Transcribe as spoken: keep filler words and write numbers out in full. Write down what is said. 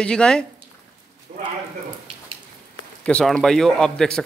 जी गाय। किसान भाइयों आप देख सकते।